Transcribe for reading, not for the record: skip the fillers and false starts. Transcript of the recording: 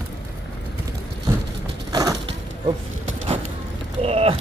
Oops.